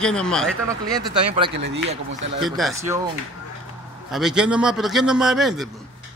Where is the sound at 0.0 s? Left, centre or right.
Centre.